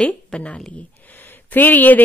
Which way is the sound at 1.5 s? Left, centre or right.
Left.